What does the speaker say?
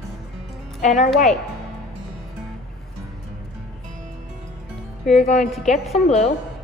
and our white. We are going to get some blue.